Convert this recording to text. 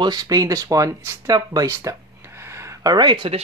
We'll explain this one step by step. Alright, so this